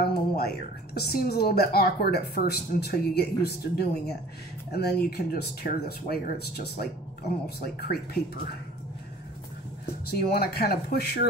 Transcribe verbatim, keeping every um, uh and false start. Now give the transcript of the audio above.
The wire. This seems a little bit awkward at first until you get used to doing it. And then you can just tear this wire. It's just like almost like crepe paper. So you want to kind of push your